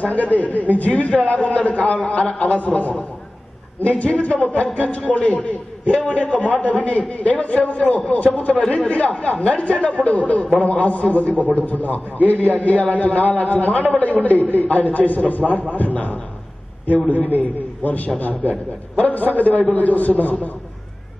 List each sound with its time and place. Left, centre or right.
0.0 s a man's voice: left